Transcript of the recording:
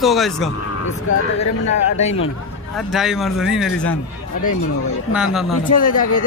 होगा इसका? इसका तकरीबन 2.5 मन। 2.5 मन तो नहीं मेरी जान। 2.5 मन होगा। ना ना ना, पीछे से जाके।